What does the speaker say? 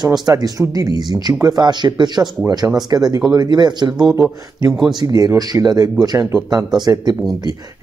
Sono stati suddivisi in 5 fasce e per ciascuna c'è una scheda di colore diverso. Il voto di un consigliere oscilla dai 287 punti.